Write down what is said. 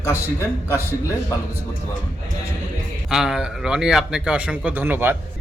কাজ শিখেন, কাজ শিখলে ভালো কিছু করতে পারবেন। রনি, আপনাকে অসংখ্য ধন্যবাদ।